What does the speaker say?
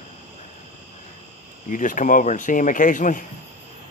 You just come over and see him occasionally?